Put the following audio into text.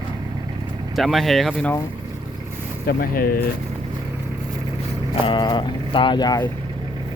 จะมาแห่ครับพี่น้อง จะมาแห่ ตายาย